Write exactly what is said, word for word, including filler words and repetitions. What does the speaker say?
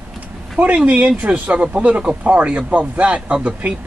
Putting the interests of a political party above that of the people.